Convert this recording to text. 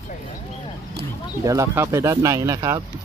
เดี๋ยวเราเข้าไปด้านในนะครับ